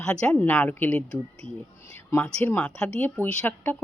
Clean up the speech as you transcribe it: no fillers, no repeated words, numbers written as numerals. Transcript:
ভাজা নারকেলের দুধ দিয়ে। মাছের মাথা দিয়ে পুঁই শাকটা।